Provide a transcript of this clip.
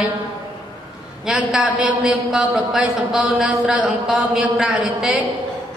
ញ៉ាំកើតមានភ្លាមក៏ប្រពៃសម្បូរនៅស្រូវអង្ករមាសប្រាក់ឬទេ?